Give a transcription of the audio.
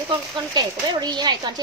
Con kẻ của Burberry như này toàn.